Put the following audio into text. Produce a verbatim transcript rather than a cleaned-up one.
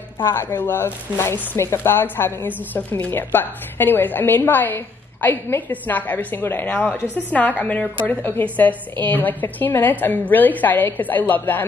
Bag. I love nice makeup bags. Having these is so convenient. But anyways, I made my, I make this snack every single day now. Just a snack. I'm gonna record with OK Sis in like fifteen minutes. I'm really excited because I love them.